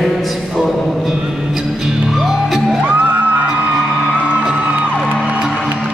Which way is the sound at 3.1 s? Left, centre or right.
Right.